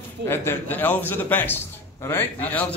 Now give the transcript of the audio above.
The elves are the best. All right? The elves.